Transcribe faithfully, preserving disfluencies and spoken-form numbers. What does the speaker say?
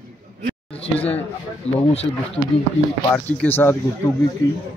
चीज़ें लोगों से गुफ्तगू की, पार्टी के साथ गुफ्तगू की।